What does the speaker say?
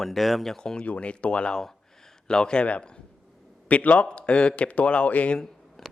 มือนเดิมยังคงอยู่ในตัวเรา เราแค่แบบ ปิดล็อกเก็บตัวเราเอง